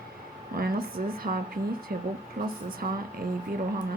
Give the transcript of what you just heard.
마이너스 4b 제곱 플러스 4ab로 하면.